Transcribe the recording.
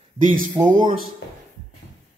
These floors.